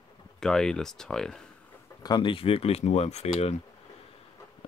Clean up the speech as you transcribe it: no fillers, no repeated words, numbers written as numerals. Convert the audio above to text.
Geiles Teil. Kann ich wirklich nur empfehlen.